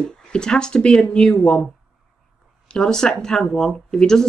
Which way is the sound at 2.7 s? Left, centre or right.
Centre.